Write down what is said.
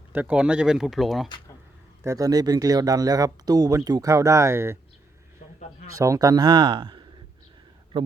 แต่ก่อนน่าจะเป็นผุดโผล่เนาะ แต่ตอนนี้เป็นเกลียวดันแล้วครับ ตู้บรรจุข้าวได้ 2 ตัน 5 2 ตัน 5